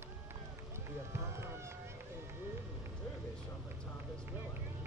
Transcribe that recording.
We have pom-poms and Dervish on the top as well.